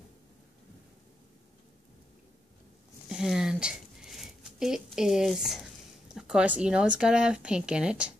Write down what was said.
And it is, of course, you know it's got to have pink in it.